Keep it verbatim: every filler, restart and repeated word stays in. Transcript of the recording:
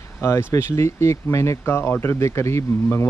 Specially एक महीने का ऑर्डर देकर ही मंगवा।